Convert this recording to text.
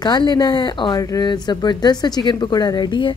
निकाल लेना है और ज़बरदस्त सा चिकन पकौड़ा रेडी है।